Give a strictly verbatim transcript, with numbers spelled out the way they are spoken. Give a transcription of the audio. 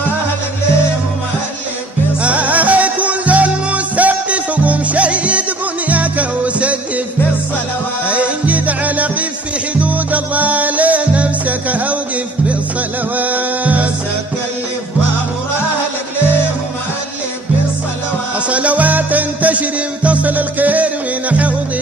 أهلك ليهم ألف بالصلوات. يكون ذا المستقف قوم شيد بنياك وسقف بالصلوات. إن جد على قف في حدود الله لنفسك أوقف بالصلوات. نفسك كلف وأمر أهلك ليهم ألف بالصلوات. صلوات تشرف تصل الخير من حوض.